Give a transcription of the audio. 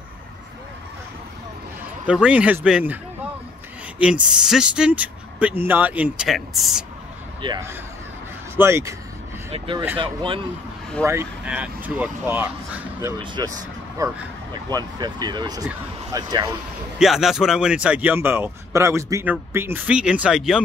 The rain has been insistent, but not intense. Yeah. Like there was that one right at 2 o'clock that was just, or like 1:50, that was just a downpour. Yeah, and that's when I went inside Yumbo, but I was beating feet inside Yumbo.